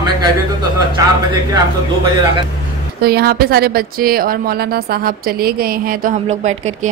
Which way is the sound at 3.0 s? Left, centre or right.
Right.